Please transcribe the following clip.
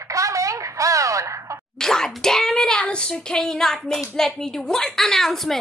Coming soon. God damn it, Alistair, can you not let me do one announcement?